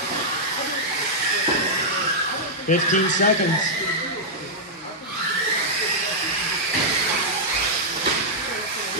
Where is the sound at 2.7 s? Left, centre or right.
Left.